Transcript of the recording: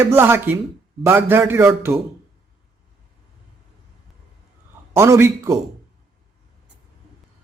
কেবলা হাকিম বাগধারাটির অর্থ অনভিজ্ঞ।